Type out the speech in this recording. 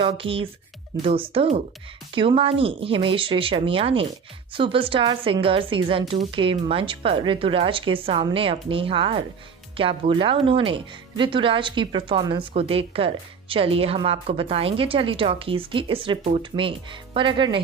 Talkies. दोस्तों, क्यों मानी हिमेश रेशमिया ने superstar singer season 2 के मंच पर ऋतुराज के सामने अपनी हार? क्या बोला उन्होंने ऋतुराज की परफॉर्मेंस को देखकर? चलिए हम आपको बताएंगे टेली टॉकीज की इस रिपोर्ट में। पर अगर नहीं।